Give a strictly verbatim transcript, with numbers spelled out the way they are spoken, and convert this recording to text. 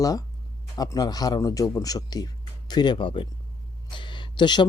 আপনার হারানো যৌবন শক্তি ফিরে পাবেন। তো।